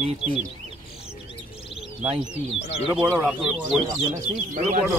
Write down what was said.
18, 19. You know, board. You see?